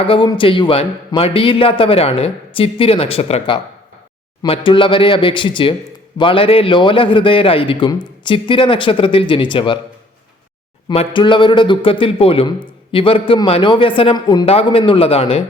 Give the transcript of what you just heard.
ത്യാഗവും ചെയ്യുവാൻ മടിയില്ലാത്തവരാണ് ചിത്തിര നക്ഷത്രക്കാർ. മറ്റുള്ളവരെ അപേക്ഷിച്ച് വളരെ ലോലഹൃദയരായിരിക്കും ചിത്തിര നക്ഷത്രത്തിൽ ജനിച്ചവർ. മറ്റുള്ളവരുടെ ദുഃഖത്തിൽ പോലും ഇവർക്ക് മനോവ്യസനം ഉണ്ടാകുമെന്നുള്ളതാണ്.